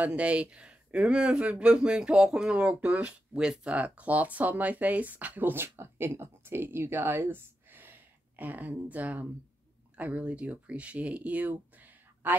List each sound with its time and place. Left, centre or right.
0.0 s speech: centre